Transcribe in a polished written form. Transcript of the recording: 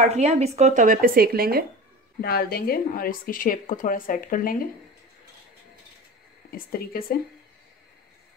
काट लिया, अब इसको तवे पे सेक लेंगे, डाल देंगे और इसकी शेप को थोड़ा सेट कर लेंगे इस तरीके से।